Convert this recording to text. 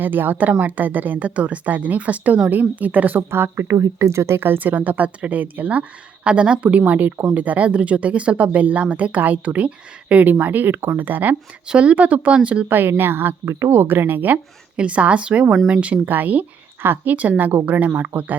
ಅದು ಯಾವ ಥರ ಮಾಡ್ತಾ ಇದ್ದಾರೆ ಅಂತ ತೋರಿಸ್ತಾ ಇದ್ದೀನಿ. ಫಸ್ಟು ನೋಡಿ, ಈ ಥರ ಸೊಪ್ಪು ಹಾಕಿಬಿಟ್ಟು ಹಿಟ್ಟು ಜೊತೆ ಕಲಸಿರುವಂಥ ಪತ್ರೊಡೆ ಇದೆಯಲ್ಲ, ಅದನ್ನು ಪುಡಿ ಮಾಡಿ ಇಟ್ಕೊಂಡಿದ್ದಾರೆ. ಅದ್ರ ಜೊತೆಗೆ ಸ್ವಲ್ಪ ಬೆಲ್ಲ ಮತ್ತು ಕಾಯಿ ತುರಿ ರೆಡಿ ಮಾಡಿ ಇಟ್ಕೊಂಡಿದ್ದಾರೆ. ಸ್ವಲ್ಪ ತುಪ್ಪ, ಒಂದು ಸ್ವಲ್ಪ ಎಣ್ಣೆ ಹಾಕಿಬಿಟ್ಟು ಒಗ್ಗರಣೆಗೆ ಇಲ್ಲಿ ಸಾಸಿವೆ, ಒಣಮೆಣ್ಸಿನ್ಕಾಯಿ ಹಾಕಿ ಚೆನ್ನಾಗಿ ಒಗ್ಗರಣೆ ಮಾಡ್ಕೊತಾ.